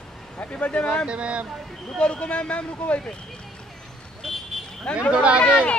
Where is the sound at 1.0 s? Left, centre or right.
Right.